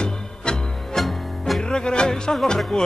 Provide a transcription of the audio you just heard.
Y regresan los recuerdos.